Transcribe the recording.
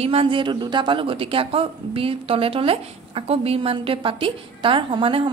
মান যিহেতু দুটা পালোঁ, গতিকে আকৌ বিৰ তলে তলে আকৌ বিৰ মানটোৱে পাতি তাৰ সমানে।